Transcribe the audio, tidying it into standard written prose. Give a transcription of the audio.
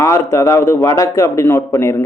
North, அதாவது வடக்கு அப்படின்னு நோட் பண்ணிருங்க.